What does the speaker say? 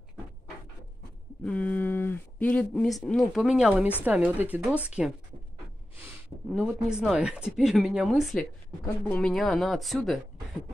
Ну, поменяла местами вот эти доски. Ну вот не знаю, теперь у меня мысли, как бы у меня она отсюда.